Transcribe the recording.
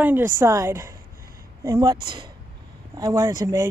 Trying to decide in what I wanted to major.